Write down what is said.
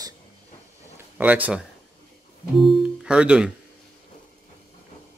Alexa, how are you doing?